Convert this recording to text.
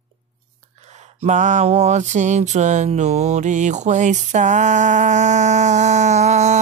把我青春努力挥洒。